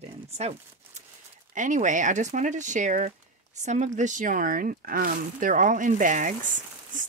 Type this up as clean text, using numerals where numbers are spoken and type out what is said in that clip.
In. So anyway, I just wanted to share some of this yarn. They're all in bags.